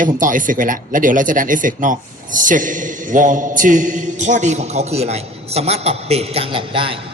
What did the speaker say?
ผมต่อเอฟเฟกต์ไปแล้ว แล้วเดี๋ยวเราจะดันเอฟเฟกต์นอก check one two ข้อดีของเขาคืออะไร สามารถปรับเบสกลางแหลมได้